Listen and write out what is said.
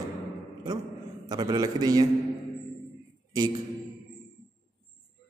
બરાબર? આપણે પહેલાં લખી દઈએ 1.